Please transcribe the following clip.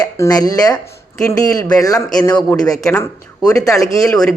നെല്ല്, കിണ്ടിയിൽ വെള്ളം എന്നിവ കൂടി വെക്കണം. ഒരു തളികയിൽ ഒരു